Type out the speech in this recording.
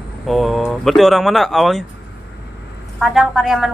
Oh, berarti orang mana awalnya? Padang Pariaman.